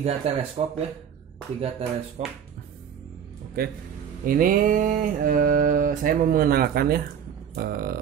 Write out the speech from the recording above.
Tiga teleskop ya, tiga teleskop. Oke, ini saya mau mengenalkan ya.